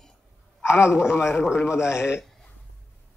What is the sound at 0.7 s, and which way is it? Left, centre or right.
Speech, left.